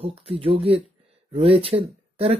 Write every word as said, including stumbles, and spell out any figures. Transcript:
ভক্তি যোগের রয়েছেন তারা।